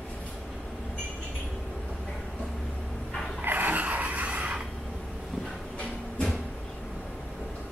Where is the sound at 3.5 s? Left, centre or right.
Right.